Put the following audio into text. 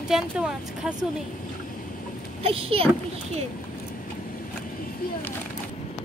জ্যান্ত মাছ খাসুলি। খাইছে খাইছে।